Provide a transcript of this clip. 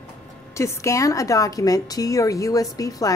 To scan a document to your USB flash